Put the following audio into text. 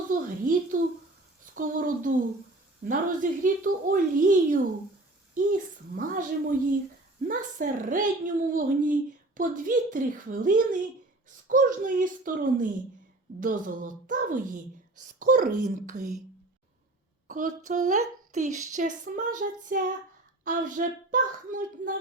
Розогріту сковороду, на розігріту олію і смажимо їх на середньому вогні по 2-3 хвилини з кожної сторони до золотавої скоринки. Котлети ще смажаться, а вже пахнуть на